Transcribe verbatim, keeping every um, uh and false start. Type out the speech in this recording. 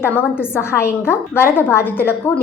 తమ వంతు సహాయంగా వరద బాధితులకు.